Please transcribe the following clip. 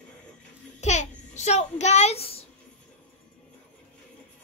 Okay, so guys.